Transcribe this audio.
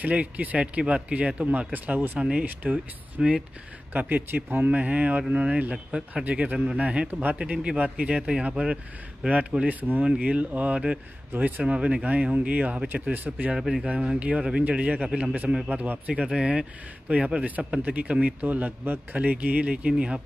Australia की side की बात की जाए तो मार्कस लाबुशाने, स्टीव स्मिथ काफ़ी अच्छी फॉर्म में हैं और उन्होंने लगभग हर जगह रन बनाए हैं। तो भारतीय टीम की बात की जाए तो यहाँ पर विराट कोहली, शुभमन गिल और रोहित शर्मा पे निगाहें होंगी, यहाँ पे चेतेश्वर पुजारा पे निगाहें होंगी और रविंद्र जडेजा काफ़ी लंबे समय बाद वापसी कर रहे हैं। तो यहाँ पर ऋषभ पंत की कमी तो लगभग खलेगी ही, लेकिन यहाँ।